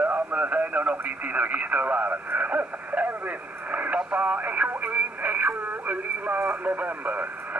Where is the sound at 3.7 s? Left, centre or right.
Right.